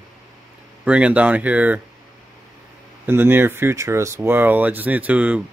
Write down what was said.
bringing down here in the near future as well. I just need to